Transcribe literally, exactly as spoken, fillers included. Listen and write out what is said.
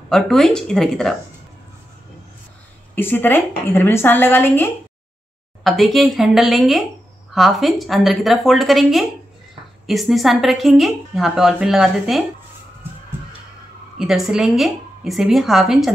और to inch इधर की तरफ। इसी तरह इधर भी निशान लगा लेंगे। अब देखिए हैंडल लेंगे, हाफ इंच अंदर की तरफ फोल्ड करेंगे, इस निशान पर रखेंगे, यहाँ पे ऑल पिन लगा देते हैं। इधर से लेंगे, इसे भी हाफ इंच।